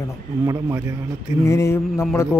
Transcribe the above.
നമ്മുടെ മലയാളത്തിന് ഇങ്ങനെയും നമ്മുടെ.